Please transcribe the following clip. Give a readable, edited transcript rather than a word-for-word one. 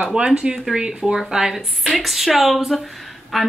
1, 2, 3, 4, 5, 6 shelves. I'm